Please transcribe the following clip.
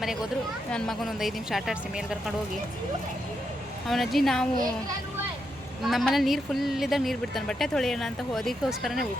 ಮನೆಗೆ ಹೋದ್ರು. ನನ್ನ ಮಗನ ಒಂದು 5 ನಿಮಿಷ ಆಟ ಆಡಿಸಿ ಮೇಲೆ ಕರ್ಕೊಂಡು ಹೋಗಿ. ಅವನಜ್ಜಿ ನಾವು ನಮ್ಮನೇಲಿ ನೀರು ಫುಲ್ ಇದ್ದಾಗ ನೀರು ಬಿಡ್ತಾನೆ, ಬಟ್ಟೆ ತೊಳೆಯೋಣ ಅಂತ ಅದಕ್ಕೋಸ್ಕರನೇ.